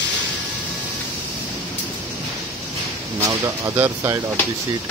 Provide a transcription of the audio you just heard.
Now the other side of the sheet.